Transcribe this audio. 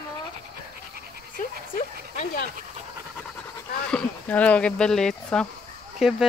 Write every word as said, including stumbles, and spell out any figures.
Su, su, andiamo. Allora, che bellezza. Che bellezza.